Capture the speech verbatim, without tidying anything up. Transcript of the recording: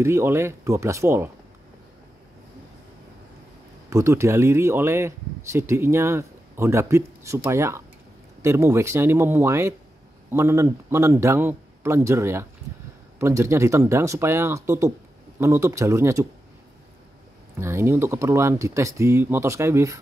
Oleh dua belas volt. Butuh dialiri oleh C D I-nya Honda Beat supaya thermowax-nya ini memuai, menendang plunger ya. Plungernya ditendang supaya tutup, menutup jalurnya cuk. Nah, ini untuk keperluan dites di motor Skywave.